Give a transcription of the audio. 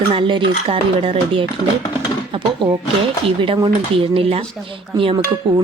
നല്ലൊരു കറി ഇവിടെ റെഡി ആയിട്ടുണ്ട്. അപ്പോൾ ഓക്കെ, ഇവിടം കൊണ്ടും തീർന്നില്ല. ഇനി നമുക്ക്.